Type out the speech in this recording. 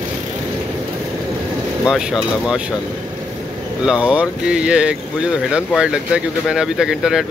माशाल्लाह माशाल्लाह। लाहौर की ये एक मुझे तो हिडन पॉइंट लगता है, क्योंकि मैंने अभी तक इंटरनेट।